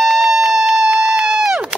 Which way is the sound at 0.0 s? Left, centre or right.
Centre.